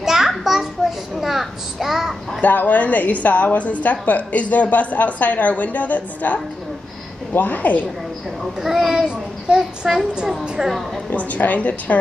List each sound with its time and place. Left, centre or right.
0.0 s children playing: centre
1.2 s a sound: centre
2.4 s a woman's voice: left
8.5 s a child's voice: centre
11.1 s a woman's voice: left